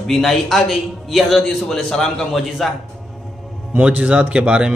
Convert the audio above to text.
बीनाई आ गई। ये हज़रत यूसुफ अलैहिस्सलाम का मोजिज़ा है। मोजिज़ात के बारे में।